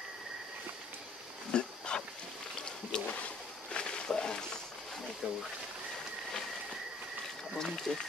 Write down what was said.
But.